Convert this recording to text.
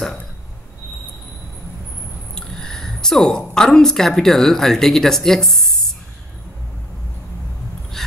So Arun's capital, I'll take it as X.